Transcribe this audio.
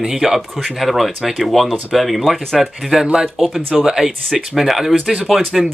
He got a cushioned header on it to make it 1-0 to Birmingham. Like I said, they then led up until the 86th minute, and it was disappointing in